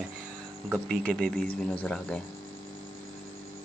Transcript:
गप्पी के बेबीज़ भी नज़र आ गए।